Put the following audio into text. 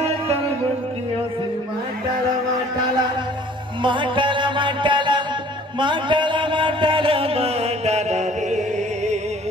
ତୋର ମୁଲକି ହସି ମାଟାଲା, ମାଟାଲା, ମାଟାଲା, ମାଟାଲା, ମାଟାଲା, ମାଟାଲା, ମାଟାଲା ରେ।